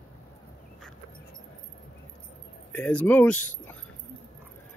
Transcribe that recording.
There's Moose.